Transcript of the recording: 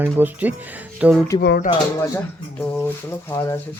আমি বসছি। তো রুটি পরোটা আলু ভাজা। তো চলো খাওয়া দাওয়া শেষ।